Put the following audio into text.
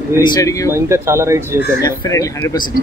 ఇంకా చాలా రైడ్స్ చేద్దాం. Definitely 100%.